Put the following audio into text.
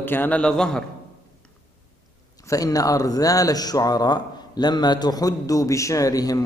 كان لظهر. فإن أرذال الشعراء لما تحدوا بشعرهم.